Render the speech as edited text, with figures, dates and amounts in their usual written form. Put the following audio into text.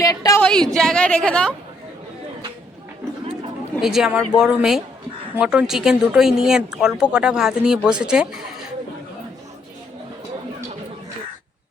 প্লেটটা ওই জায়গায় রেখে দাও। এই যে আমার বড় মেয়ে মটন চিকেন দুটোই নিয়ে অল্প কটা ভাত নিয়ে বসেছে।